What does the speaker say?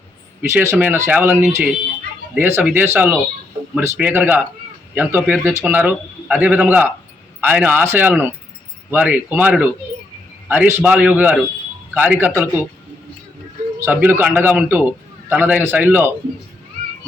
విశేషమైన సేవలందించి దేశ విదేశాల్లో మరి స్పీకర్గా ఎంతో పేరు తెచ్చుకున్నారు. అదేవిధంగా ఆయన ఆశయాలను వారి కుమారుడు హరీష్ బాలయోగి గారు కార్యకర్తలకు, సభ్యులకు అండగా ఉంటూ తనదైన శైలిలో.